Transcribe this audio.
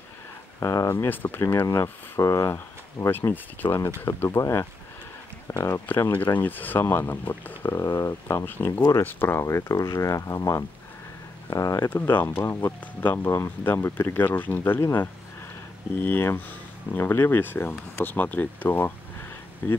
Место примерно в 80 километрах от Дубая, прямо на границе с Оманом. Вот тамошние горы справа, это уже Оман. Это дамба, вот дамба перегорожена долина. И влево, если посмотреть, то вид